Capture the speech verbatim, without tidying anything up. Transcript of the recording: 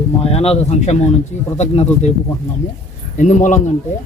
మా యానాది సంక్షేమం నుంచి కృతజ్ఞతలు తెలుపుకుంటున్నాము. ఎందు మూలంగా అంటే.